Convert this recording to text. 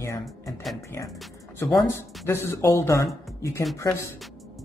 p.m. and 10 p.m. So once this is all done, you can press